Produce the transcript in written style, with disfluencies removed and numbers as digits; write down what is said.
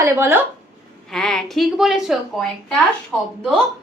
বলো? হ্যাঁ, ঠিক বলেছো, কয়েকটা শব্দ।